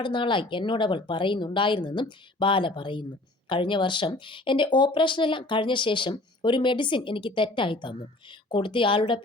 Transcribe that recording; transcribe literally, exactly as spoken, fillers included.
നാളായി എന്നോടവൾ പറയുന്നുണ്ടായിരുന്നെന്നും ബാല പറയുന്നു. കഴിഞ്ഞ വർഷം എൻ്റെ ഓപ്പറേഷനെല്ലാം കഴിഞ്ഞ ശേഷം ഒരു മെഡിസിൻ എനിക്ക് തെറ്റായി തന്നു. കൊടുത്തയാളുടെ.